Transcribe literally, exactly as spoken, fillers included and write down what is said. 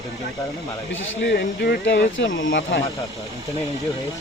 ইনজুরির কারণে মারা গেছে। বিশেষলি ইনজুরিটা হয়েছে মাথায়। মাথা ইন্টারনাল ইনজুরি হয়েছে।